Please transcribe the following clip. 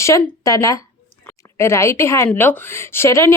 తన రైట్ హ్యాండ్లో శరణ్య.